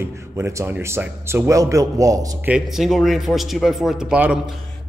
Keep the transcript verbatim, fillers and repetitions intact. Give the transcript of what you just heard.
When it's on your site. So well-built walls, okay? Single reinforced two by four at the bottom.